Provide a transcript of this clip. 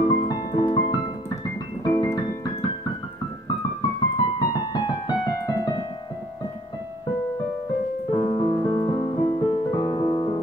(no speech)